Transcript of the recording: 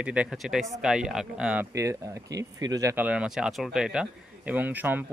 এটি দেখাচ্ছে, এটা স্কাই কি ফিরোজা কালারের মাঝে আঁচলটা এটা, এবং সম্পূর্ণ।